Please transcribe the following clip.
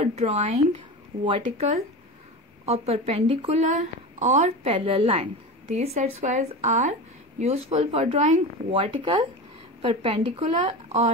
Drawing vertical or perpendicular or parallel line. These set squares are useful for drawing vertical, perpendicular or